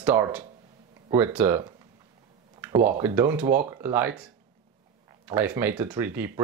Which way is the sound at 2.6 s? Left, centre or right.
Centre.